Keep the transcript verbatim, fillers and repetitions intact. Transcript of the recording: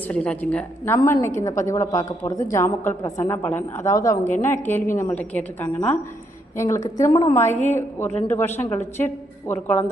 ஸ்ரீராஜுங்க. நம்ம இன்னைக்கு இந்த பதிவில் பார்க்க போகிறது ஜாமக்கோல் பிரசன்ன பலன். அதாவது அவங்க என்ன கேள்வி நம்மள்ட்ட கேட்டிருக்காங்கன்னா, எங்களுக்கு திருமணமாகி ஒரு ரெண்டு வருஷம் கழித்து ஒரு குழந்த.